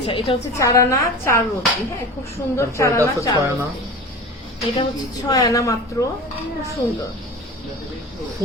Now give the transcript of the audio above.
আচ্ছা, এটা হচ্ছে 4 আনা 4 রতি। হ্যাঁ, খুব সুন্দর 4 আনা 4 রতি। এটা হচ্ছে 6 আনা মাত্র, খুব সুন্দর।